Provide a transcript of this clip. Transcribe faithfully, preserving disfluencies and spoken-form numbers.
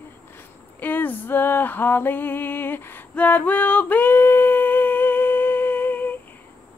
is the holly that will be.